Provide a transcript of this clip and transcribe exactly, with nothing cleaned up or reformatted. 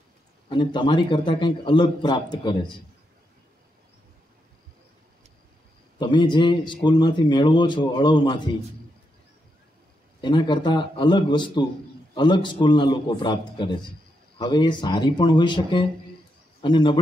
અને તમારી કરતાં કંઈક અલગ પ્રાપ્ત કરે છે. તમે જે સ્કૂલમાંથી મેળવો છો અળવમાંથી, એના કરતાં અલગ વસ્તુ અલગ સ્કૂલના લોકો પ્રાપ્ત કરે છે. હવે એ સારી પણ હોઈ શકે અને નબળી.